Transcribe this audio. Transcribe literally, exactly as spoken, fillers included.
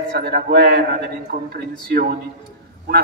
Della guerra, delle incomprensioni. Una